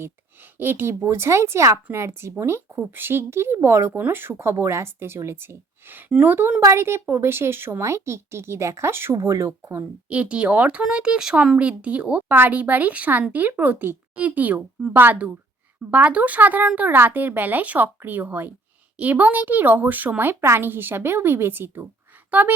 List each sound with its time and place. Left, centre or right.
0.6 s speech: right
6.1 s speech: centre
6.6 s speech: right
10.1 s speech: centre